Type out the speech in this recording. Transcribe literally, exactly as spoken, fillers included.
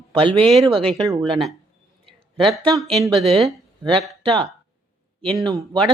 பல்வேறு வகைகள் உள்ளன. இரத்தம் என்பது ரக்டா என்னும் வட.